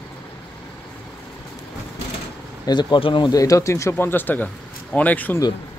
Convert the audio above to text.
এই যে কটনের মধ্যে, এটাও 350 টাকা, অনেক সুন্দর।